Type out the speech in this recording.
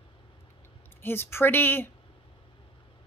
He's pretty.